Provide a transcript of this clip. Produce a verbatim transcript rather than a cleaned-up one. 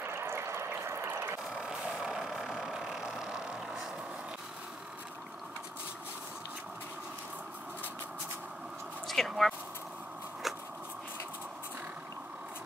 It's getting warm.